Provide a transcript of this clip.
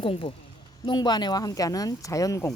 공부, 농부 아내와 함께하는 자연공부.